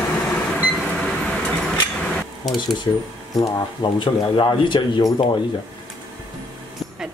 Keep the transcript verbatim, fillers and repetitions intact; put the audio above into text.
開少少，嗱，流出嚟啊！呀，呢隻易好多啊，呢隻。